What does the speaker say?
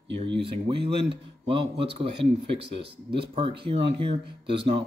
You're using Wayland. Well, let's go ahead and fix this. This part here on here does not